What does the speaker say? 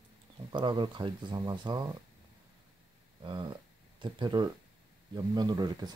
손가락을 가이드 삼아서 대패를 옆면으로 이렇게.